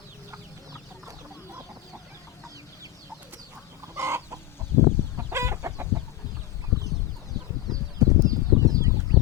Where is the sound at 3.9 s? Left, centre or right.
Right.